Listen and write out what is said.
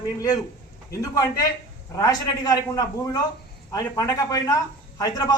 ఏం లేదు. ఎందుకంటే రాజశేఖర రెడ్డి గారికి ఉన్న భూమిలో ఆయన పండకపోయినా హైదరాబాద్.